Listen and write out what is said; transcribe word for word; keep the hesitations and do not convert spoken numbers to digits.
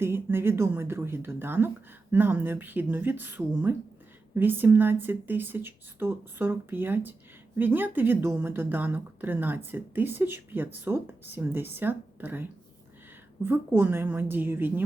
Невідомий другий доданок нам необхідно від суми вісімнадцять тисяч сто сорок п'ять відняти відомий доданок тринадцять тисяч п'ятсот сімдесят три. Виконуємо дію віднімання.